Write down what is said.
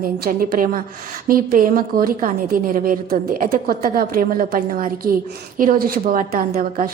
అందించండి. మీ ప్రేమ కోరిక అనేది నెరవేరుతుంది. అయితే కొత్తగా ప్రేమలో పడిన వారికి ఈరోజు శుభవార్త అందే అవకాశం.